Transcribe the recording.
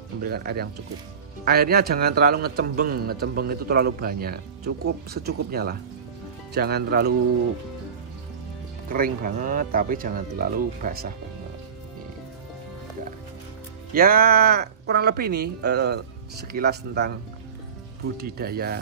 Memberikan air yang cukup. Airnya jangan terlalu ngecembeng, ngecembeng itu terlalu banyak. Cukup secukupnya lah. Jangan terlalu kering banget, tapi jangan terlalu basah banget. Ya kurang lebih nih sekilas tentang budidaya